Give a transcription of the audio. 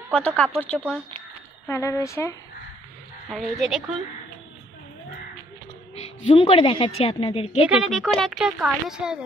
কত কাপড় চোপড় মেলা রয়েছে। আর এই যে দেখুন, জুম করে দেখাচ্ছি আপনাদেরকে। এখানে দেখুন একটা কালো ছায়া।